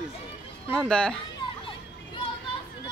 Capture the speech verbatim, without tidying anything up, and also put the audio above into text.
Ну да.